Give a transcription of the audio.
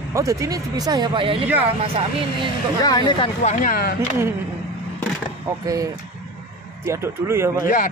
Oh, jadi ini dipisah ya, Pak ya? Ini Iya. buat masak mie, ini untuk Iya, ini kan kuahnya. Oke. Diaduk dulu ya, Pak ya. Iya.